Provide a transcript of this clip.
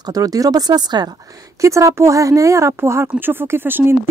تقدروا ديروا بصله صغيرة. كي ترابوها هنايا رابوها، راكم تشوفوا كيفاش.